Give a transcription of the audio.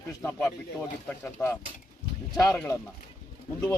ಕೃಷ್ಣಪ್ಪ ಬಿಟ್ಟು ಹೋಗಿರ್ತಕ್ಕಂಥ ವಿಚಾರಗಳನ್ನು.